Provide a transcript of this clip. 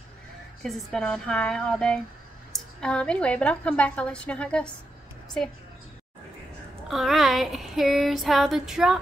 because it's been on high all day. Anyway, but I'll come back. I'll let you know how it goes. See ya. Alright, here's how the drop